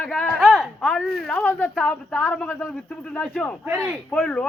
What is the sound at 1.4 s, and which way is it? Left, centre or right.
Speech, left.